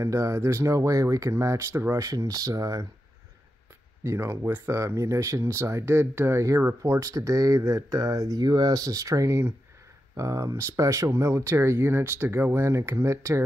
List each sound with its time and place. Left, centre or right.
0.0 s speech: right
2.0 s speech: right
4.0 s speech: right